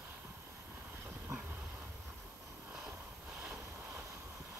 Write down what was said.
(no speech)